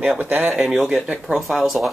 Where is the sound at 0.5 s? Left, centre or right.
Centre.